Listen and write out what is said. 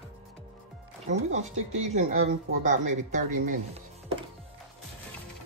And we're going to stick these in the oven for about maybe 30 minutes.